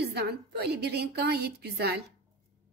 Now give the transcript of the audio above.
Yüzden böyle bir renk gayet güzel.